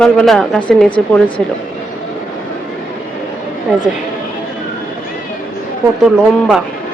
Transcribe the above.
সকালবেলা গাছের নিচে পড়েছিল। এই যে কত লম্বা।